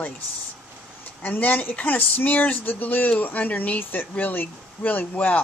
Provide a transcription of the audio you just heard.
And then it kind of smears the glue underneath it really, really well.